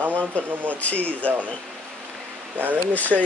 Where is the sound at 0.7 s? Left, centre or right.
Left.